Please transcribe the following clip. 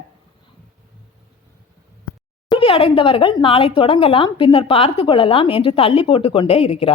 தோல்வி அடைந்தவர்கள் நாளை தொடங்கலாம், பின்னர் பார்த்து கொள்ளலாம் என்று தள்ளி போட்டுக்கொண்டே இருக்கிறார்.